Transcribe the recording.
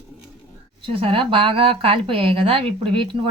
చూసారా, బాగా కాలిపోయాయి కదా. ఇప్పుడు వీటిని.